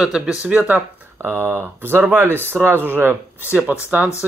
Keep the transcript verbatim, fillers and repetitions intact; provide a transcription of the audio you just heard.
Это без света. Взорвались сразу же все подстанции.